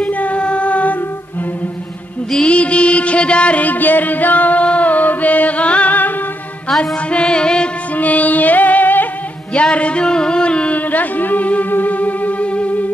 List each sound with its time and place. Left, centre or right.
0.0 s music: left
2.4 s music: left
7.9 s music: left
9.5 s a sound: left
10.9 s music: left